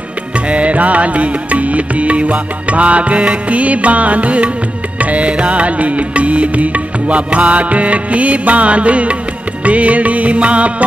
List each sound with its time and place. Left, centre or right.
0.5 s music: right